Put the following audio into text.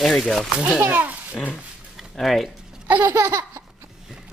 There we go. All right.